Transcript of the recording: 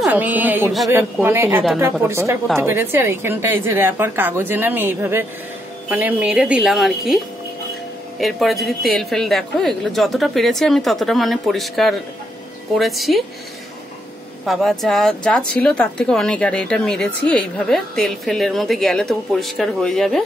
আমি এইভাবে মানে এতটা পরিষ্কার করতে পেরেছি। আর এইখানটা এই যে র্যাপার কাগজে না আমি এইভাবে মানে মেরে দিলাম আর কি। এরপরে যদি তেল ফেল দেখো, এগুলো যতটা পেরেছি আমি ততটা মানে পরিষ্কার করেছি। বাবা যা যা ছিল তার থেকে অনেক। আর এটা মেরেছি এইভাবে, তেল ফেলের মধ্যে গেলে তবু পরিষ্কার হয়ে যাবে।